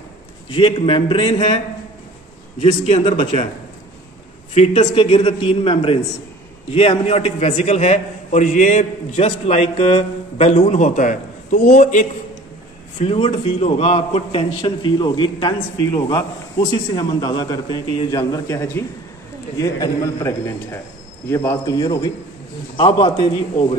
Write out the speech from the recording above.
ये एक मेम्ब्रेन है जिसके अंदर बच्चा है। फीटस के गिर्द तीन मेम्ब्रेन्स, ये एमनियोटिक वेसिकल है और ये just like balloon होता है, तो वो एक फ्लूइड फील होगा आपको, टेंशन फील होगी, टेंस फील होगा, उसी से हम अंदाजा करते हैं कि ये जानवर क्या है जी, ये एनिमल प्रेग्नेंट है। ये बात क्लियर हो गई। अब आते हैं जी ओवरी।